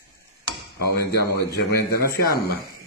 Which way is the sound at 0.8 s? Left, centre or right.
Left.